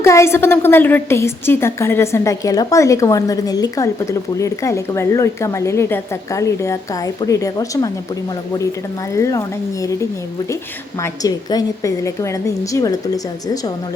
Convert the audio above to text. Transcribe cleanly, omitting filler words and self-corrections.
Guys, അപ്പോൾ നമുക്ക് നല്ലൊരു ടേസ്റ്റി തക്കാളി രസം ഉണ്ടാക്കിയാലോ. അപ്പോൾ അതിലേക്ക് വേണ്ടുന്നൊരു നെല്ലിക്ക വലുപ്പത്തിൽ പുളി എടുക്കുക, അതിലേക്ക് വെള്ളം ഒഴിക്കുക, മല്ലിയില ഇടുക, തക്കാളി ഇടുക, കായപ്പൊടി ഇടുക, കുറച്ച് മഞ്ഞൾപ്പൊടി മുളക് പൊടി ഇട്ടിട്ട് നല്ലോണം ഞെരടി ഞെവിടി മാറ്റി വെക്കുക. ഇനിയിപ്പോൾ ഇതിലേക്ക് വേണ്ടത് ഇഞ്ചി വെളുത്തുള്ളി ചതച്ചത്, ചുവന്നുള്ളി.